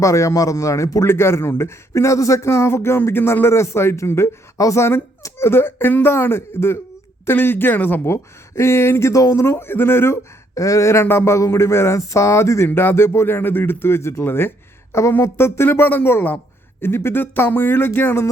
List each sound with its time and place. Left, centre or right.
0.0 s speech: left
1.0 s speech: left
10.5 s speech: left